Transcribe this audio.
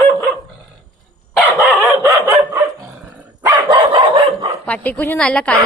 പട്ടിക്കുഞ്ഞ് നല്ല.